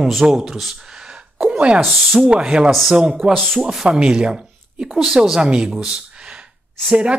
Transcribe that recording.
Os outros? Como é a sua relação com a sua família e com seus amigos? Será